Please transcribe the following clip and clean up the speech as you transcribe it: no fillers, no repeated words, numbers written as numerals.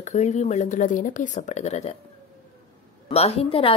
கேள்வியும் எழுந்துள்ளது என பேசப்படுகிறது. மஹிந்த.